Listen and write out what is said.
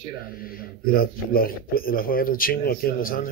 Y la juegan un chingo aquí en Los Ángeles.